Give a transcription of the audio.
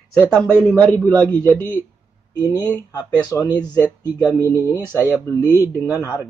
Saya tambahin 5.000 lagi. Jadi ini HP Sony Z3 Mini ini saya beli dengan harga